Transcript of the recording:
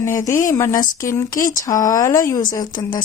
అనేది మన స్కిన్కి చాలా యూజ్ అవుతుంది.